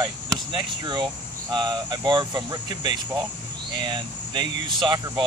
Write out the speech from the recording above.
Right, this next drill I borrowed from Ripken Baseball, and they use soccer ball.